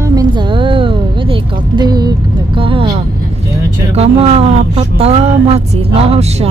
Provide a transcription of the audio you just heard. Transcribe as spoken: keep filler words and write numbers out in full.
Mình giờ cái gì có được được có có mà phát to mà chỉ lo sợ.